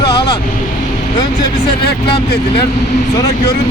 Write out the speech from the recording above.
Alan. Önce bize reklam dediler. Sonra görüntü.